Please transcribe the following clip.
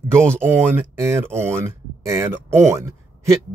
Goes on and on and on. Hit.